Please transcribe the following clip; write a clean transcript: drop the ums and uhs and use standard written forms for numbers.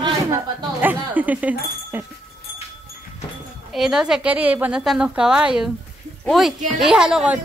Ay, va para todos lados. Y no se quería ir cuando están los caballos. Uy, hija, lo golpeó.